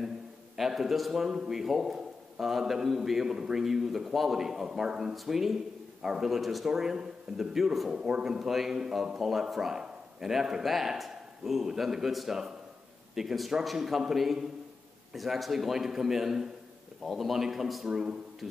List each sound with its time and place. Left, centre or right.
0.6 s a man's voice: centre
1.3 s a man's voice: centre
1.6 s a man's voice: centre
5.1 s a man's voice: centre